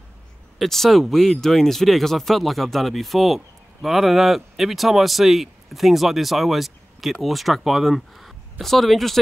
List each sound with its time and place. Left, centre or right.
0.6 s speech: centre